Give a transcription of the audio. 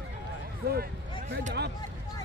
Good. Hand up.